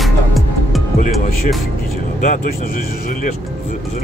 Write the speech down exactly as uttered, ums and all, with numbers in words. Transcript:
Блин, вообще офигительно. Да, точно, железка.